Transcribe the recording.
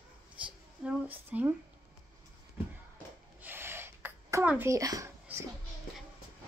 This little thing. Come on, feet. Let's go.